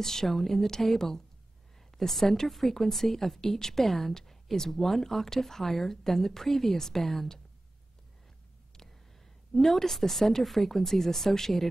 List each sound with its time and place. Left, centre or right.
0.0 s speech: centre
9.5 s speech: centre